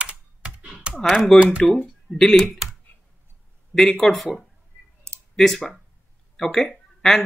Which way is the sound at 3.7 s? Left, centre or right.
Centre.